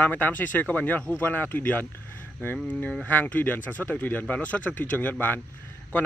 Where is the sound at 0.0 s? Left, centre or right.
Left.